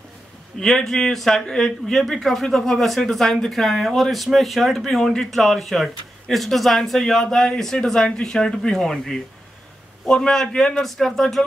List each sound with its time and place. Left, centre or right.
0.7 s speech: centre